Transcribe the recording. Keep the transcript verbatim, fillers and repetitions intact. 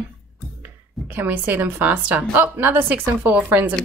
Can we see them faster? Oh, another six and four, friends of